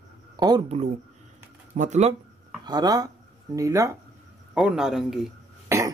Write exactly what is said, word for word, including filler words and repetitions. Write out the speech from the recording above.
और ब्लू, मतलब हरा, नीला और नारंगी।